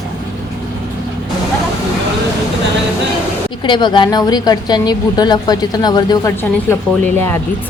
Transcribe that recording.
इकडे बघा, नवरीकडच्यांनी बुटं लपवायचे तर नवरदेवकडच्यांनीच लपवलेले आहे आधीच.